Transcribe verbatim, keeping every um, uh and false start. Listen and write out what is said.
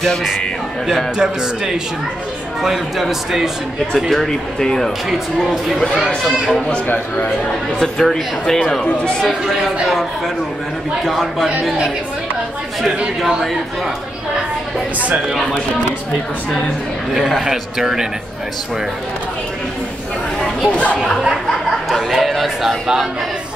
Devas- yeah, devastation. Plane of devastation. It's a dirty potato. Kate's World thing. Some homeless guys around here. It's a dirty potato. Dude, just sit right out there on Federal, man. I'd be gone by midnight. Shit, I'd be gone by eight o'clock. Just set it on like a newspaper stand. Yeah, it has dirt in it, I swear. Toledo Salvamos.